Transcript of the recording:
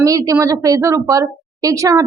સમીર તેમજ ફેઝલ ઉપર તીક્ષ્ણ.